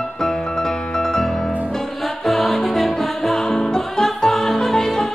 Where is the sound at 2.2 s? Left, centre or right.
Centre.